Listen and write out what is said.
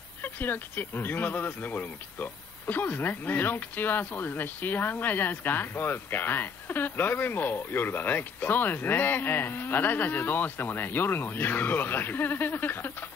白吉。夕方ですね、これもきっと。そうですね。次郎吉はそうですね、7時半ぐらいじゃないですか。そうですか。はい。ライブインも夜だね、きっと。そうですね。私たちはどうしてもね、夜の人間。わかる。